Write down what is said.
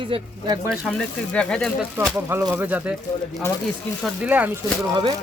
একবার সামনে থেকে দেখাই দেন তো একটু আপা ভালোভাবে, যাতে আমাকে স্ক্রিনশট দিলে আমি সুন্দরভাবে।